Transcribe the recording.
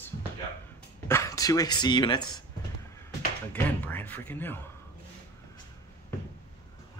Yeah. Two AC units. Again, brand freaking new.